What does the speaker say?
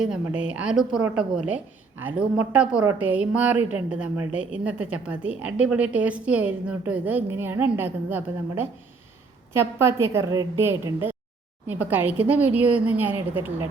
നമ്മുടെ ആലു പൊറോട്ട പോലെ ആലു മുട്ട പൊറോട്ടയായി മാറിയിട്ടുണ്ട് നമ്മളുടെ ഇന്നത്തെ ചപ്പാത്തി. അടിപൊളി ടേസ്റ്റി ആയിരുന്നു കേട്ടോ. ഇത് ഇങ്ങനെയാണ് ഉണ്ടാക്കുന്നത്. അപ്പോൾ നമ്മുടെ ചപ്പാത്തിയൊക്കെ റെഡി ആയിട്ടുണ്ട്. ഇനിയിപ്പോൾ കഴിക്കുന്ന വീഡിയോ ഒന്നും ഞാൻ എടുത്തിട്ടില്ല.